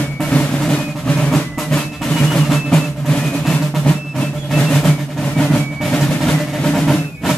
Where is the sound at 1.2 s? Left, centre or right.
Centre.